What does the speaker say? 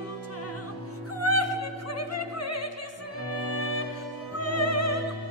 Tell. Quickly, quickly, quickly say when.